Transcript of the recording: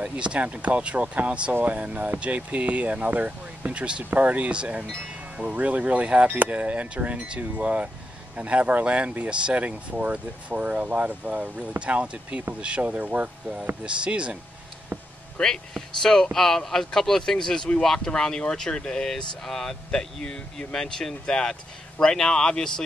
Easthampton Cultural Council and JP and other interested parties, and we're really, really happy to enter into and have our land be a setting for a lot of really talented people to show their work this season. Great. So a couple of things as we walked around the orchard is that you mentioned that right now, obviously,